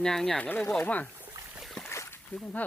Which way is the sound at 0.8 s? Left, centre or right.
Left.